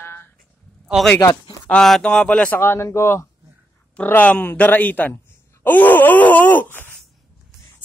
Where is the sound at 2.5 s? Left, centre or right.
Left.